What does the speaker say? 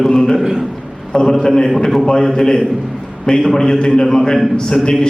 നൽകുന്നുണ്ട്. അതുപോലെ തന്നെ കുട്ടിക്കുപ്പായത്തിലെ മെയ്തുപടിയത്തിന്റെ മകൻ സിദ്ദീഖ്.